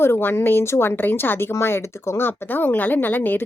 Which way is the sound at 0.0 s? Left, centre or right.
Left.